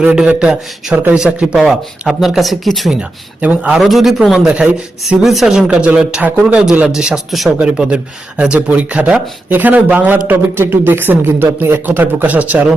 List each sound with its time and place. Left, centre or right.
0.3 s speech: centre
3.4 s a man's voice: right
3.8 s speech: centre
4.4 s speech: centre
5.2 s speech: centre
7.6 s a man's voice: centre